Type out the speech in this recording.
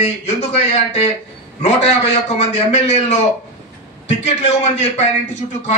ఎందుకయ్యా అంటే 151 మంది ఎమ్మెల్యేల్లో టికెట్లు ఇవ్వమని చెప్పి ఆయన ఇంటి చుట్టూ.